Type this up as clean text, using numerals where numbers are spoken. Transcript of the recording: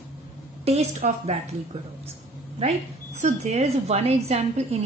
taste of that liquid also, right? So there is one example in